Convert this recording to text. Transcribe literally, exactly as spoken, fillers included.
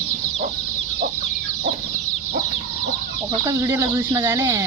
ఒక్కొక్క వీడియోలో చూసినా కానీ.